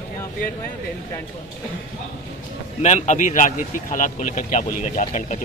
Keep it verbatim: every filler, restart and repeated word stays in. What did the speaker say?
यहाँ अपियर हुए हैं, बेल ग्रांट हुआ। मैम, अभी राजनीतिक हालात को लेकर क्या बोलिएगा झारखंड का जो?